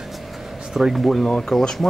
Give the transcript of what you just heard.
Страйкбольного калашмата.